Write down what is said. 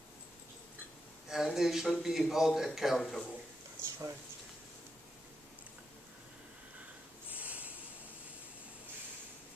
And they should be held accountable. That's right.